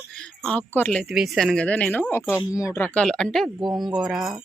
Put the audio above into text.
ఆకుకూరలు అయితే వేసాను కదా నేను, ఒక 3 రకాలు, అంటే గోంగూర,